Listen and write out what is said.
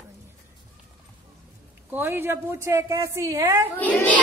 कोई जो पूछे कैसी है।